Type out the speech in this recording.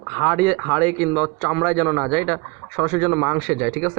হাড়ে হাড়ে কিংবা চামড়ায় যেন না যায়, এটা সরাসরি যেন মাংসে যায়, ঠিক আছে।